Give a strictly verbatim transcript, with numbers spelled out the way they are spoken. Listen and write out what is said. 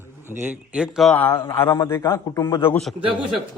म्हणजे एक- एक आ- आरामात एक हा कुटुंब जगू शकतो. जगू शकतो.